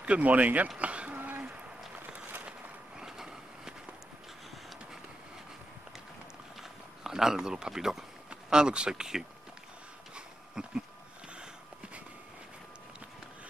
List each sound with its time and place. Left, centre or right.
0.0 s speech: right
0.7 s a sound: right
2.0 s walk: right
3.0 s vehicle: centre
7.0 s speech: centre
10.1 s a sound: centre